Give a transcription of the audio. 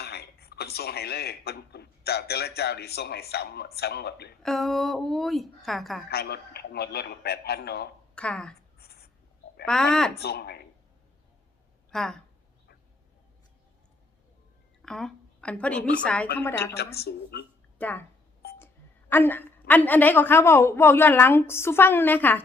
ให้เพิ่นส่งให้เลยเพิ่นเจ้าแต่ละเจ้านี่ส่งให้สามงวดสามงวดเลย เอออุ้ยค่ะค่ะ ค่ารถค่างวดรถก็8,000เนาะ ค่ะ ป้าด ส่งให้ ค่ะอ๋ออันพอดีมีสายธรรมดา 7กับ เข้ามา 0 จ้ะอันใดก็คะเว้าย้อนหลังสู่ฟังแหน่ค่ะ